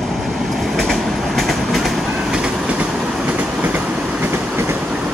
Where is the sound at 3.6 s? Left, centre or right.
Right.